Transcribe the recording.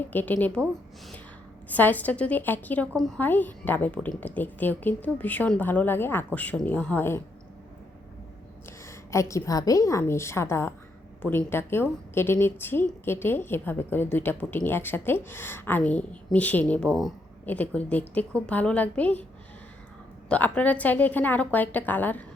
কেটে নেব। সাইজটা যদি একই রকম হয়, ডাবের পুডিংটা দেখতেও কিন্তু ভীষণ ভালো লাগে, আকর্ষণীয় হয়। একইভাবে আমি সাদা পুডিংটাকেও কেটে নিচ্ছি। কেটে এভাবে করে দুইটা পুডিং একসাথে আমি মিশিয়ে নেব। এতে করে দেখতে খুব ভালো লাগবে। তো আপনারা চাইলে এখানে আরও কয়েকটা কালার